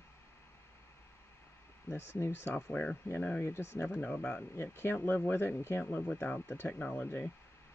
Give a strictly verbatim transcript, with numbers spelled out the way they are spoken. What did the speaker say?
This new software, you know, you just never know about it. You can't live with it and you can't live without the technology.